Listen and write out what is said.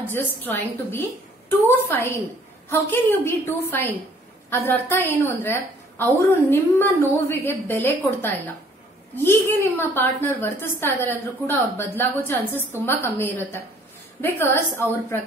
Just trying to be too fine. How can you be too fine? ಅದ್ರ ಅರ್ಥ ಏನು ಅಂದ್ರೆ, ಅವರು ನಿಮ್ಮ ನೋವಿಗೆ ಬೆಲೆ ಕೊಡ್ತಾ ಇಲ್ಲ. ಹೀಗೆ ನಿಮ್ಮ ಪಾರ್ಟ್ನರ್ ವರ್ತಿಸ್ತಾ ಇದಾರೆ ಅಂದ್ರೂ ಕೂಡ ಅವ್ರು ಬದಲಾಗೋ ಚಾನ್ಸಸ್ ತುಂಬಾ ಕಮ್ಮಿ ಇರುತ್ತೆ. Because ಅವ್ರ.